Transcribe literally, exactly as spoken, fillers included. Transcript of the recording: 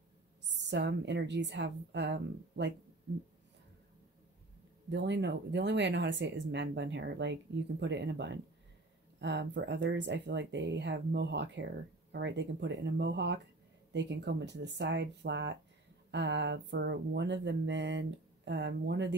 Some energies have, um, like, the only know, the only way I know how to say it is man bun hair. Like, you can put it in a bun. Um, for others, I feel like they have mohawk hair. All right, they can put it in a mohawk. They can comb it to the side flat. Uh, for one of the men, um, one of the